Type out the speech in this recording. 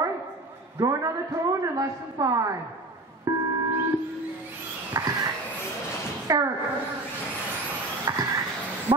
Going on the tone in less than 5. Eric.